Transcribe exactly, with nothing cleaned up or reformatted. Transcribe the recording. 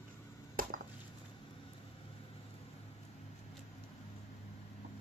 (no speech)